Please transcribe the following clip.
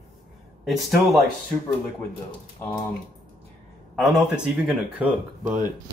It's still like super liquid though. I don't know if it's even gonna cook, but.